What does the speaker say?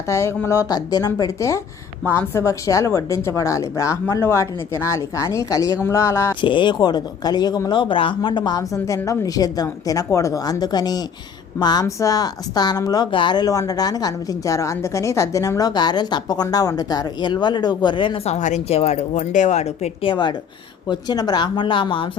త్రేతాయుగంలో తద్దినం పెడితే మాంసభక్ష్యాలు వడ్డించబడాలి, బ్రాహ్మణులు వాటిని తినాలి. కానీ కలియుగంలో అలా చేయకూడదు. కలియుగంలో బ్రాహ్మణుడు మాంసం తినడం నిషిద్ధం, తినకూడదు. అందుకని మాంస స్థానంలో గారెలు వండడానికి అనుమతించారు. అందుకని తద్దినంలో గారెలు తప్పకుండా వండుతారు. ఇల్వలుడు గొర్రెను సంహరించేవాడు, వండేవాడు, పెట్టేవాడు. వచ్చిన బ్రాహ్మణులు ఆ మాంసం